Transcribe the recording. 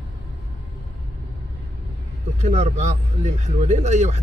لقينا أربعة اللي محلولين، هي واحد.